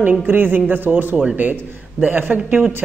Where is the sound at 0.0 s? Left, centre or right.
Right.